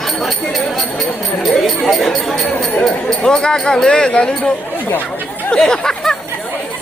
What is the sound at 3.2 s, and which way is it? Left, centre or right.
Speech, centre.